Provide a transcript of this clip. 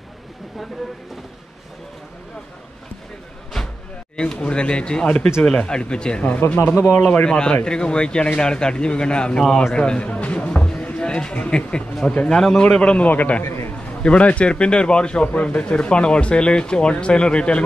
കൂടുതലായിട്ട് അടുപ്പിച്ചതല്ലേ? അടുപ്പിച്ചത്. അപ്പൊ നടന്നു പോകാനുള്ള വഴി മാത്രമേ. രാത്രിക്ക് പോയിക്കാണെങ്കിൽ ആൾ തടിഞ്ഞു വീണ. ഓക്കെ, ഞാനൊന്നും കൂടെ ഇവിടെ ഒന്ന് നോക്കട്ടെ. ഇവിടെ ചെരുപ്പിന്റെ ഒരുപാട് ഷോപ്പുകളുണ്ട്. ചെരുപ്പാണ് ഹോൾസെയിൽ റീറ്റെയിലും.